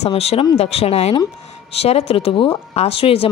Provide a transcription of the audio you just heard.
సంవత్సరం దక్షిణాయనం, శరత్ ఋతువు, ఆశ్వయుజ.